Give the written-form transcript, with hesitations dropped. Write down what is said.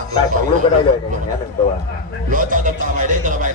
ได้สองลูกก็ได้เลยในอย่างเงี้ยหนึ่งตัว รถตอนต่อไปได้ตัวต่อไป